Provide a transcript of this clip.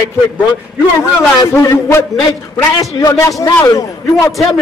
Quick, bro. You don't realize who you, what nature. When I ask you your nationality, you won't tell me.